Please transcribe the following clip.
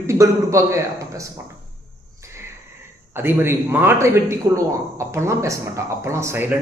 வெட்டி பலி கொடுப்பாங்க, அப்போ பேச மாட்டான். அதே மாதிரி மாட்டை வெட்டி கொள்ளுவான், அப்பெல்லாம் பேச மாட்டான். அப்பெல்லாம் சைலண்ட்.